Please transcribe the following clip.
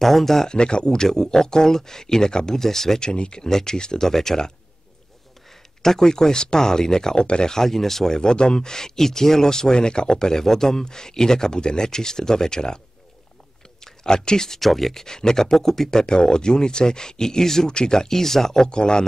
Pa onda neka uđe u okol i neka bude svećenik nečist do večera. Tako i ko je spali neka opere haljine svoje vodom i tijelo svoje neka opere vodom i neka bude nečist do večera. A čist čovjek neka pokupi pepeo od junice i izruči ga iza okola.